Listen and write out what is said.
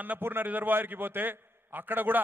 అన్నపూర్ణ రిజర్వాయర్కి పోతే అక్కడ కూడా.